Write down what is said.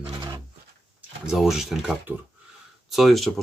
założyć ten kaptur. Co jeszcze?